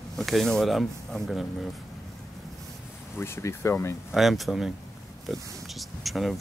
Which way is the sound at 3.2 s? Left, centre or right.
Left.